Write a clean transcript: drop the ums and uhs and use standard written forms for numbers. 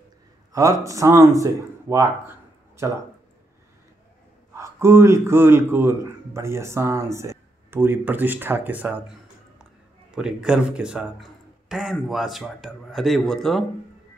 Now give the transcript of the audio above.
और शान से वाक चला, cool cool cool, बढ़िया शान से, पूरी प्रतिष्ठा के साथ, पूरे गर्व के साथ। Time watch water, अरे वो तो।